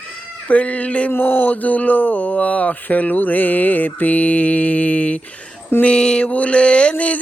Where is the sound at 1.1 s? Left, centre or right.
Left.